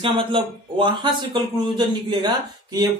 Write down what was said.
इसका मतलब वहां से कंक्लूजन निकलेगा कि ये।